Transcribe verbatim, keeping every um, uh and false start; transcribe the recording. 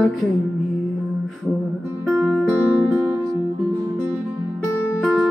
I came here for.